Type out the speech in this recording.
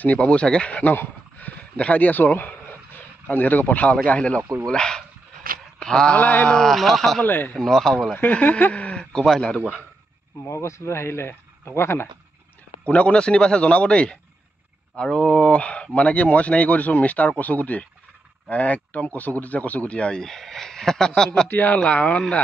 চিনি পাবই চাগে ন, দেখাই দি আছোঁ আৰু, কাৰণ যিহেতুকে পথাৰলৈকে আহিলে লগ কৰিবলৈ। পথাৰলৈ আহিলো ন খাবলৈ। ন খাবলৈ। ক'ৰ পৰা আহিলা সেইটো কোৱা? মই কৈছিলোঁ আহিলে ঢকুৱাখানা। কোনে কোনে চিনি পাইছে জনাব দেই। আৰু মানে কি, মই চিনাকি কৰি দিছোঁ মিষ্টাৰ কচুগুটি, একদম কচুগুটি যে কচুগুটি আৰু ই। কচুগুটি আৰু লাহন।